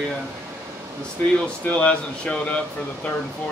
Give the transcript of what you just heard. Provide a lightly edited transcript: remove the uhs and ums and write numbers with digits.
The steel still hasn't showed up for the third and fourth.